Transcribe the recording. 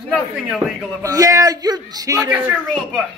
Nothing illegal about it. Yeah, you're cheater. Look at your rule book.